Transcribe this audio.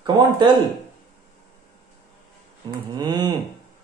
Come on, tell.